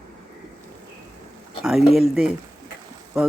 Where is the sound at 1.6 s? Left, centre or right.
Centre.